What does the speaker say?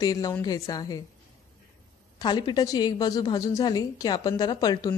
तेल लावून घ्यायचं आहे. थालीपीठाची एक बाजू भाजून झाली की आपण त्याला पलटून.